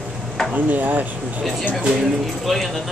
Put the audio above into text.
On the ice, Jimmy, you playing tonight?